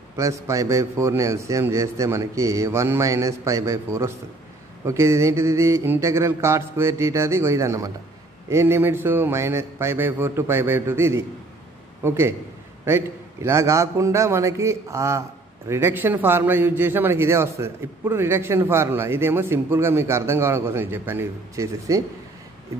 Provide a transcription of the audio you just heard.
Plus pi by ఫోర్ని LCM చేస్తే మనకి 1 minus pi by 4 వస్తుంది. ఓకే, ఇది ఏంటిది? ఇది integral cot square టీటాది ఇది అన్నమాట. ఏం limits? Minus pi by 4 to pi by 2 ఇది. ఓకే రైట్, ఇలా కాకుండా మనకి ఆ reduction formula use చేసినా మనకి ఇదే వస్తుంది. ఇప్పుడు రిడక్షన్ ఫార్ములా ఇదేమో సింపుల్గా మీకు అర్థం కావడం కోసం ఇది చెప్పాను, ఇది చేసేసి.